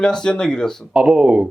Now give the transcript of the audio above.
Simülasyonuna giriyorsun. Abo.